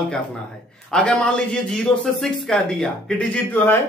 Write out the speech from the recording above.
करना है। अगर मान लीजिए 0 से 6 कह दिया कि डिजिट जो है।